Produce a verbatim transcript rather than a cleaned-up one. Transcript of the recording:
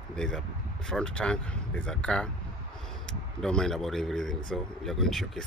There's a front tank, there's a car. Don't mind about everything. So we are going to showcase.